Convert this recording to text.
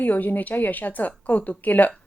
योजनेच्या यशाचं कौतुक केलं.